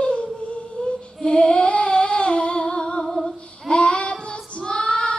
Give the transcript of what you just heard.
Hailed at the